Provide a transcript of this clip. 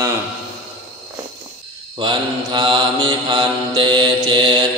Vandāmi bhante